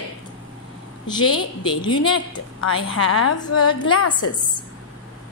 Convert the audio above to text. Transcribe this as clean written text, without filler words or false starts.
J'ai des lunettes. I have glasses.